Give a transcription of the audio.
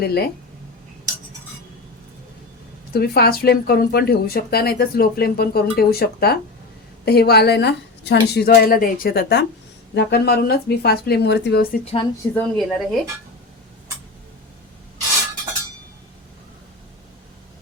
आहे. तुम्ही fast flame करून पण ठेवू शकता, नाही तर स्लो फ्लेम पण करून ठेवू शकता. तर हे वाल आहे ना छान शिजवायला द्यायचे आहेत. आता झाकण मारूनच मी फास्ट फ्लेमवरती व्यवस्थित छान शिजवून घेणार आहे.